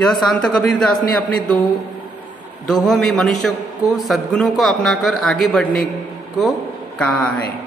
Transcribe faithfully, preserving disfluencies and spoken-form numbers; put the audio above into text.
यह संत कबीरदास ने अपने दो दोहों में मनुष्य को सद्गुणों को अपनाकर आगे बढ़ने को कहा है।